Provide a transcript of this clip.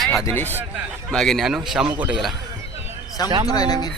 हा दिनेश, मागे ज्ञानू. शामू कुठे गेला?